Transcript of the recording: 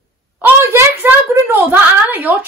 Oh yeah, because I'm going to know that, aren't I? You're